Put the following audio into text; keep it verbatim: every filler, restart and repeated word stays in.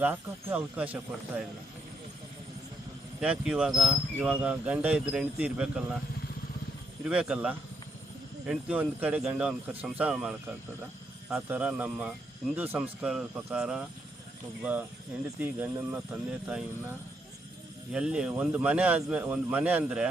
ಹಾಕೋಕ್ಕೆ ಅವಕಾಶ ಕೊಡ್ತಾ ಇಲ್ಲ. ಯಾಕೆ ಇವಾಗ ಇವಾಗ ಗಂಡ ಇದ್ದರೆ ಹೆಂಡ್ತಿ ಇರಬೇಕಲ್ಲ, ಇರಬೇಕಲ್ಲ. ಹೆಂಡ್ತಿ ಒಂದು ಕಡೆ, ಗಂಡ ಒಂದು ಕಡೆ ಸಂಸಾರ ಮಾಡೋಕ್ಕಾಗ್ತದ? ಆ ಥರ ನಮ್ಮ ಹಿಂದೂ ಸಂಸ್ಕಾರದ ಪ್ರಕಾರ ಒಬ್ಬ ಹೆಂಡತಿ ಗಂಡನ, ತಂದೆ ತಾಯಿನ ಎಲ್ಲಿ ಒಂದು ಮನೆ ಆದ್ಮೇಲೆ, ಒಂದು ಮನೆ ಅಂದರೆ.